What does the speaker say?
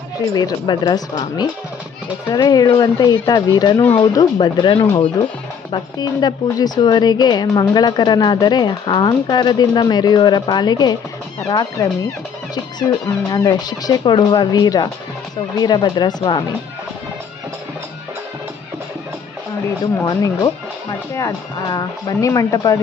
ಶ್ರೀ ವೀರಭದ್ರ ಸ್ವಾಮಿ. ಹೆಸರೇ ಹೇಳುವಂತೆ ಈತ ವೀರನೂ ಹೌದು, ಭದ್ರನೂ ಹೌದು. ಭಕ್ತಿಯಿಂದ ಪೂಜಿಸುವವರಿಗೆ ಮಂಗಳಕರನಾದರೆ ಅಹಂಕಾರದಿಂದ ಮೆರೆಯುವವರ ಪಾಲಿಗೆ ಪರಾಕ್ರಮಿ, ಅಂದರೆ ಶಿಕ್ಷೆ ಕೊಡುವ ವೀರ. ಸೊ ವೀರಭದ್ರ ಸ್ವಾಮಿ. ನೋಡಿ, ಇದು ಮಾರ್ನಿಂಗು. ಮತ್ತು ಅದು ಬನ್ನಿ ಮಂಟಪದ.